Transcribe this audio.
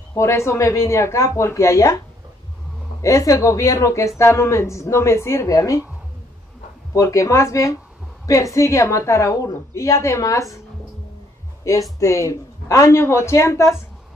Por eso me vine acá, porque allá ese gobierno que está no me sirve a mí, porque más bien persigue a matar a uno. Y además, años 80.